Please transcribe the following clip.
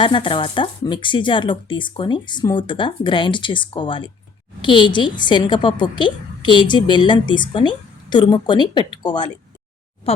తర్వాత మిక్సీ జార్లోకి తీసుకొని స్మూత్గా గ్రైండ్ చేసుకోవాలి. కేజీ శనగపప్పుకి కేజీ బెల్లం తీసుకొని తురుముకొని పెట్టుకోవాలి.